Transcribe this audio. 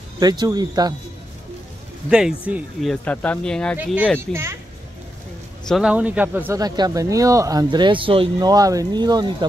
Pechuguita, Daisy y está también aquí Betty. Son las únicas personas que han venido. Andrés hoy no ha venido ni tampoco.